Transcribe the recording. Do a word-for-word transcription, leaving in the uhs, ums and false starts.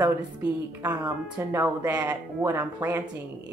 So to speak, um, to know that what I'm planting.